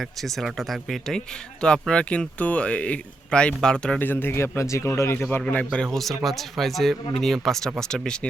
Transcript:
থাকছে, সেলারটা থাকবে এটাই। তো আপনারা কিন্তু প্রায় 12-13 ডিজাইন থেকে আপনারা যে কোনোটা নিতে পারবেন একবারে হোলসেল প্রাইসে, মিনিমাম পাঁচটা পাঁচটা বেশি।